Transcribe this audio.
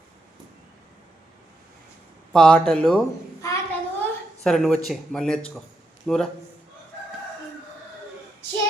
పాటలు. పాటలు. సరే, నువ్వు వచ్చి మళ్ళీ నేర్చుకో. నువ్వురా.